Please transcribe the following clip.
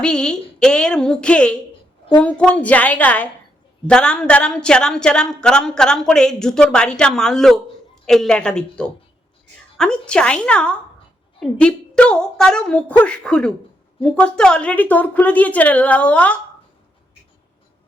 ভাবি এর মুখে কোন কোন জায়গায় দারাম দারাম চারাম চারাম কারাম কারাম করে জুতোর বাড়িটা মারলো এই ল্যাটা দীপ্ত। আমি চাই না দীপ্ত কারো মুখোশ খুলুক, মুখোশ তো অলরেডি তোর খুলে দিয়েছে রে লাল্লা।